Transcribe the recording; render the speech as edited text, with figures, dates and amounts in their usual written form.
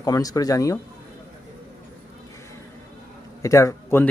Comments করে জানিও। এটার কোন।